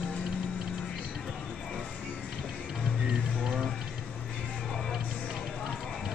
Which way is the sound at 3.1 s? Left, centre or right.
Right.